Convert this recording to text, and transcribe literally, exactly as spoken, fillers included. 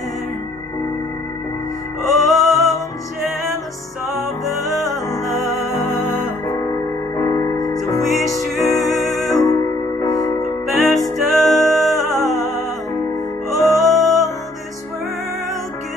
Oh, I'm jealous of the love. So wish you the best of all this world.